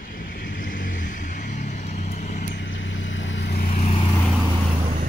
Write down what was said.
(no speech)